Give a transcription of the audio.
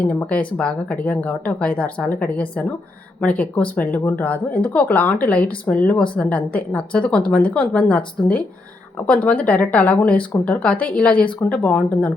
నిమ్మకాయ వేసి బాగా కడిగాం కాబట్టి ఒక 5-6 సార్లు కడిగేసాను. మనకి ఎక్కువ స్మెల్ కూడా రాదు. ఎందుకో ఒకలాంటి లైట్ స్మెల్ వస్తుందండి అంతే. నచ్చదు కొంతమందికి, కొంతమంది నచ్చుతుంది, కొంతమంది డైరెక్ట్ అలాగనే వేసుకుంటారు. కాకపోతే ఇలా చేసుకుంటే బాగుంటుంది.